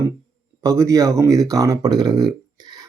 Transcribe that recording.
பகுதியாகவும் இது காணப்படுகிறது.